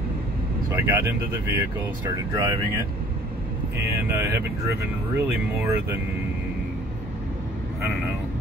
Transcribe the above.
So I got into the vehicle, started driving it, and I haven't driven really more than, I don't know,